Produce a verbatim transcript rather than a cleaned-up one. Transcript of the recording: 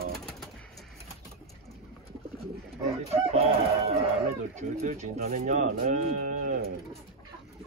Nên chỉ bỏ nên tụi chú chứ chuyện cho nên nhỏ nữa.